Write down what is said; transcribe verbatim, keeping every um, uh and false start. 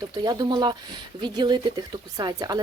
Тобто я думала відділити тих, хто кусається, але.